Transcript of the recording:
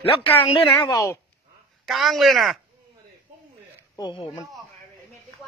แล้วกลางด้วยนะเบากลางเลยนะ โอ้โหมัน